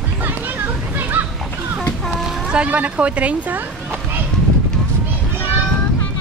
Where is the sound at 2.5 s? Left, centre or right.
Centre.